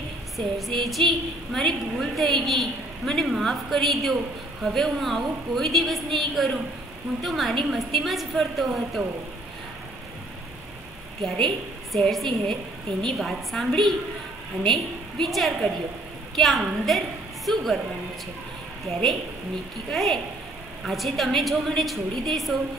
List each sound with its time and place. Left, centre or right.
0.6 s a woman's voice: centre
11.2 s a woman's voice: centre
19.9 s a woman's voice: centre